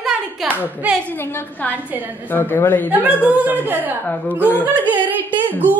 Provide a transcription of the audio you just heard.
ഞങ്ങൾക്ക് കാണിച്ചു തരാൻ. ഗൂഗിൾ കേറിയിട്ട്.